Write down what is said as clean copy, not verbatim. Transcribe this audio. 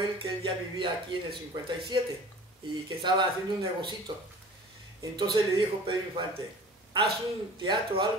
Él que él ya vivía aquí en el 57 y que estaba haciendo un negocito. Entonces le dijo Pedro Infante, haz un teatro, algo.